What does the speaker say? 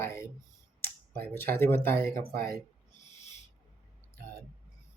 ายประชาธิปไตยกับฝ่าย